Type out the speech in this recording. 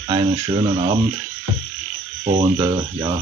Einen schönen Abend und ja,